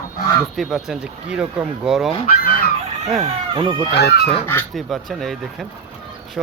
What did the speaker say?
বুঝতেই পারছেন যে কী রকম গরম, হ্যাঁ, অনুভূত হচ্ছে, বুঝতেই পারছেন। এই দেখেন।